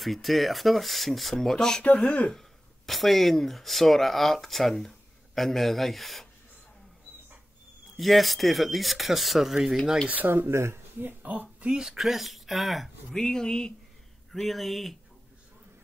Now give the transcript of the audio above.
Day. I've never seen so much Doctor Who. Plain sort of acting in my life. Yes, David, these crisps are really nice, aren't they? Yeah. Oh, these crisps are really, really.